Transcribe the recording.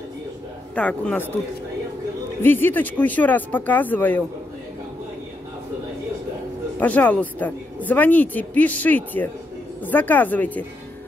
Так, у нас тут визиточку еще раз показываю. Пожалуйста, звоните, пишите, заказывайте.